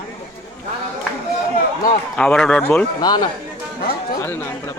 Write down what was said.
আবারও dot ball. না না, আরে না।